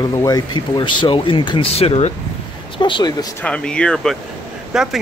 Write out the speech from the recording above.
Of the way, people are so inconsiderate, especially this time of year, but that thing.